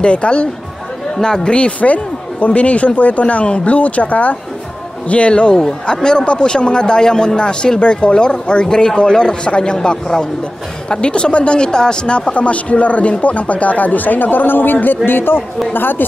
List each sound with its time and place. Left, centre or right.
0.0 s speech: left
1.1 s speech: centre
2.4 s a man's voice: left